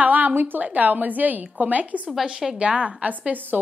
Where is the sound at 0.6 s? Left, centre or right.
Right.